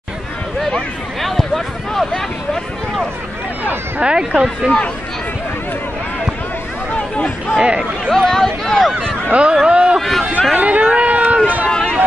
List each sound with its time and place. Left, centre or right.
1.2 s a sound: centre
4.0 s speech: centre
6.9 s hubbub: left
7.6 s speech: right
8.1 s a sound: centre
9.3 s speech: centre
9.9 s run: centre
10.5 s run: right
11.7 s run: centre